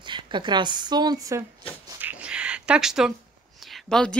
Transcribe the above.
Как раз солнце. Так что балдеем.